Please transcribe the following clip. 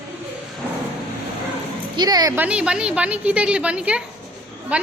কি রে বানি, বানি, বানি, কি দেখলি বানিকে? বানি।